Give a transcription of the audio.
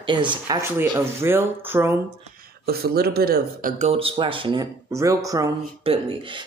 Is actually a real chrome with a little bit of a gold splash in it, real chrome Bentley.